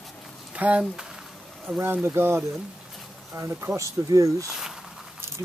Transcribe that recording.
Pan around the garden and across the views.